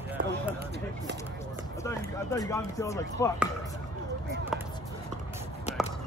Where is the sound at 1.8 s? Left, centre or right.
Centre.